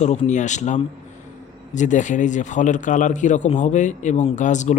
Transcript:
স্বরূপ নিয়ে আসলাম। যে দেখেন এই যে ফলের কালার কীরকম হবে এবং গাছগুলো।